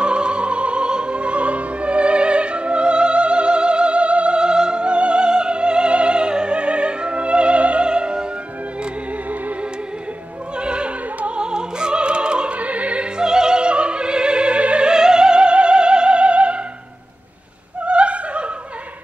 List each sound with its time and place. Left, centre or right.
0.0 s music: right
4.4 s opera: right
4.8 s music: right
7.9 s music: right
10.6 s opera: right
12.5 s opera: right
13.2 s opera: right
14.9 s opera: right
17.8 s opera: right